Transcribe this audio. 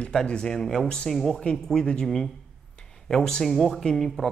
Ele está dizendo, é o Senhor quem cuida de mim, é o Senhor quem me